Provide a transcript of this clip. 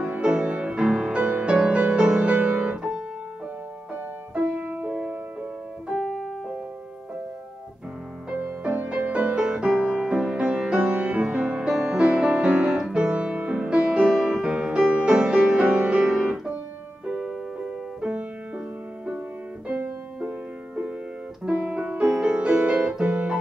(no speech)